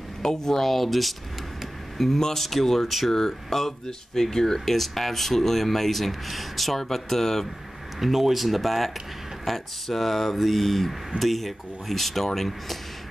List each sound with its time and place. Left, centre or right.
0.2 s speech: centre
2.0 s speech: centre
8.0 s speech: centre